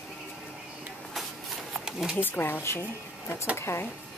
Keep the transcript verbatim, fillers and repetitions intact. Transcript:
And he's grouchy. That's okay.